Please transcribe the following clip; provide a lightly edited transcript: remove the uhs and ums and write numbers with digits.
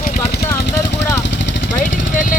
భర్త అందరూ కూడా బయటికి వెళ్ళే.